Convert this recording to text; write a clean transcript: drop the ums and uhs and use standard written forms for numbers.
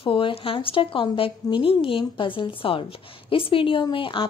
4 Hamster Kombat mini game puzzle solved. इस video में आप।